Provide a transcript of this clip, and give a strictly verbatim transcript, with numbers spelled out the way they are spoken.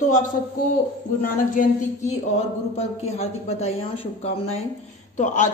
तो आप सबको गुरु नानक जयंती की और गुरु पर्व की हार्दिक बधाइयाँ, शुभकामनाएं। तो आज।